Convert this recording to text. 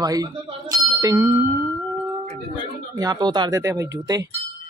भाई टिंग, यहाँ पे उतार देते हैं भाई जूते।